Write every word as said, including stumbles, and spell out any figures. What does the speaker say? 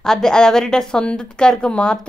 അത് അവരുടെ സ്വന്തക്കാർക്ക് മാത്രം.